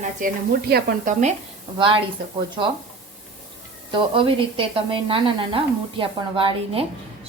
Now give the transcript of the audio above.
છે અને મુઠિયા પણ તમે વાળી શકો છો. તો આવી રીતે તમે નાના નાના મુઠિયા પણ વાળીને.